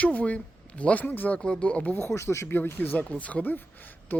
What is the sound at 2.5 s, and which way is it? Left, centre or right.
Speech, left.